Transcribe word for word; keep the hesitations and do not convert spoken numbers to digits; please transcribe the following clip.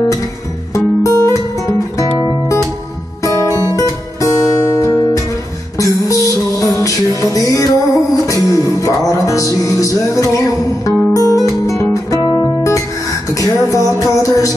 두 손은 주머니로, 두 발은 지그재그로. Don't care about others.